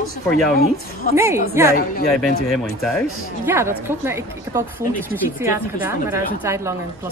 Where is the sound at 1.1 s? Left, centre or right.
Centre.